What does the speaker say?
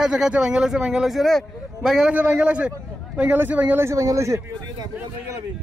খাইছে খাইছে, ভেঙে লাইছে, ভেঙে লাইছে রে, ভেঙে লাইছে, ভেঙে লাইছে, ভেঙে লাইছে, ভেঙে লাইছে, ভেঙে লাইছে।